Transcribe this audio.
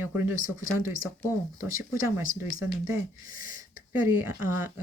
고린도후서 9장도 있었고 또 19장 말씀도 있었는데 특별히.